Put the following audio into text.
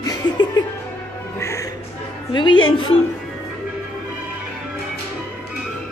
Mais oui, il y a une fille.